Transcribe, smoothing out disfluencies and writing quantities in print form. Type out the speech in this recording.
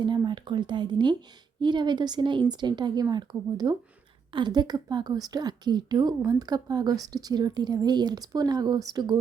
ಮಾಡ್ಕೊಳ್ತಾ ಇದ್ದೀನಿ. ಈ ರವೆ ದೋಸೆನ ಇನ್ಸ್ಟೆಂಟಾಗಿ ಮಾಡ್ಕೋಬೋದು. ಅರ್ಧ ಕಪ್ ಆಗೋಷ್ಟು ಅಕ್ಕಿ ಹಿಟ್ಟು, 1 ಕಪ್ ಆಗೋಷ್ಟು ಚಿರೋಟಿ ರವೆ, 2 ಸ್ಪೂನ್ ಆಗೋಷ್ಟು.